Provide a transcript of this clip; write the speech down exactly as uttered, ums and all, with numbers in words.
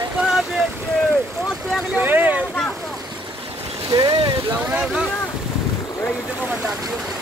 बेटे। ओ देख लो।